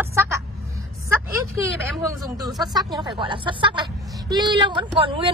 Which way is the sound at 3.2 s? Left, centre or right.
Centre.